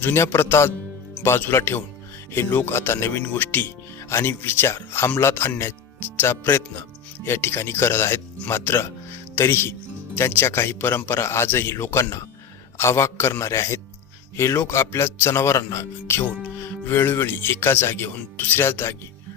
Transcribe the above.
जुन्या प्रथा बाजूला ठेवून हे लोक आता नवीन गोष्टी आणि विचार अंमलात आणण्याचा प्रयत्न या ठिकाणी करत आहेत. मात्र तरीही त्यांच्या काही परंपरा आजही लोकांना अवाक करणाऱ्या आहेत. हे लोक आपल्या जनावरांना घेऊन वेळोवेळी एका जागेहून दुसऱ्या जागी.